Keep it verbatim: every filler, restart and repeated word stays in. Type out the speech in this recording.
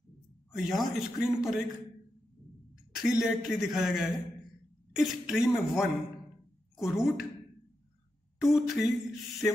यहाँ स्क्रीन पर एक three layer tree दिखाया गया है। इस ट्री में वन को root two three seven.